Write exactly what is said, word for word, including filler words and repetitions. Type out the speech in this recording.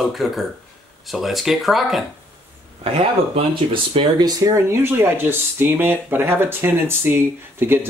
Cooker. So let's get crockin'. I have a bunch of asparagus here, and usually I just steam it, but I have a tendency to get